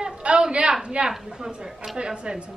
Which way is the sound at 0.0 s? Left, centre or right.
Right.